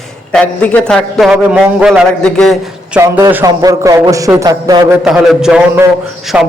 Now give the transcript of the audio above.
একদিকে থাকতে হবে মঙ্গল, আর একদিকে চন্দ্রের সম্পর্ক অবশ্যই থাকতে হবে, তাহলে যৌন।